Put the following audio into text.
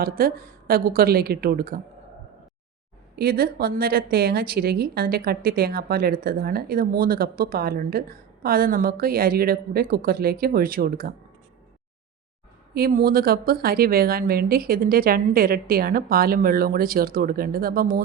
വാർത്ത് കുക്കറിലേക്ക് ഇട്ട് കൊടുക്കാം. ഇത് 1.5 തേങ്ങ ചിരകി അതിന്റെ കട്ടി തേങ്ങാപ്പാലെടുത്തതാണ്. ഇത് 3 കപ്പ് പാലുണ്ട്. അപ്പോൾ അത് നമുക്ക് ഈ അരിയുടെ കൂടെ കുക്കറിലേക്ക് ഒഴിച്ചു കൊടുക്കാം. ഈ 3 കപ്പ് അരി വേകാൻ വേണ്ടി ഇതിന്റെ 2 ഇരട്ടിയാണ് പാലും വെള്ളവും കൂടി ചേർത്ത് കൊടുക്കേണ്ടത്. അപ്പോൾ 3